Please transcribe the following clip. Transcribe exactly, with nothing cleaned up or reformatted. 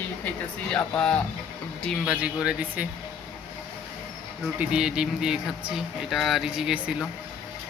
খাইতেছি, আপা ডিম ভাজি করে দিছে, রুটি দিয়ে ডিম দিয়ে খাচ্ছি। এটা রিজি গেছিল।